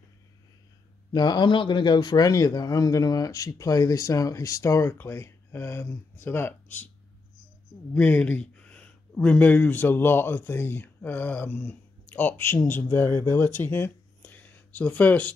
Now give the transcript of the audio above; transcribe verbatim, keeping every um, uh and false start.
Now, I'm not gonna go for any of that. I'm gonna actually play this out historically. Um, so that really removes a lot of the, um, options and variability here. So the first